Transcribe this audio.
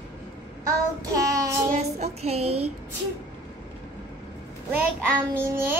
Okay. Yes, okay. Wait a minute.